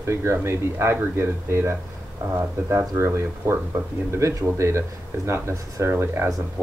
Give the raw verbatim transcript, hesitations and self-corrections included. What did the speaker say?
Figure out maybe aggregated data, uh, that that's really important, but the individual data is not necessarily as important.